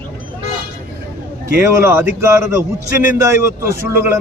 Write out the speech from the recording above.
ಕೇವಲ ಅಧಿಕಾರದ ಹುಚ್ಚಿನಿಂದ ಇವತ್ತು ಸುಳ್ಳುಗಳನ್ನು.